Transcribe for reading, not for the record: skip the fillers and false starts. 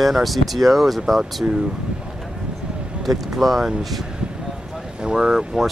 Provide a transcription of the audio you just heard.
And our CTO is about to take the plunge, and we're more